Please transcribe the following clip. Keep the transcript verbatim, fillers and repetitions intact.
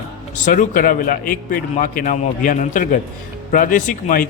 શરૂ કરાવેલા એક પેડ માં કે નામ અભિયાન અંતર્ગત પ્રાદેશિક માહિતી.